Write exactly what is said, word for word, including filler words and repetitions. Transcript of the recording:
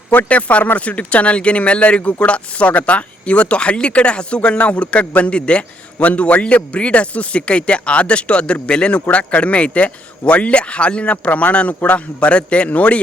ಕೋಟೆ farmers YouTube ಚಾನಲ್ಗೆ ನಿಮ್ಮೆಲ್ಲರಿಗೂ ಕೂಡ ಸ್ವಾಗತ. ಇವತ್ತು ಹಳ್ಳಿ ಕಡೆ ಹಸುಗಳನ್ನ ಹುಡ್ಕಕ್ಕೆ ಬಂದಿದ್ದೆ. ಒಂದು ಒಳ್ಳೆ ಬ್ರೀಡ್ ಹಸು ಸಿಕ್ಕೈತೆ. ಆದಷ್ಟು ಅದ್ರ ಬೆಲೆನೂ ಕೂಡ ಕಡಿಮೆ ಐತೆ, ಒಳ್ಳೆ ಹಾಲಿನ ಪ್ರಮಾಣನೂ ಕೂಡ ಬರುತ್ತೆ ನೋಡಿ.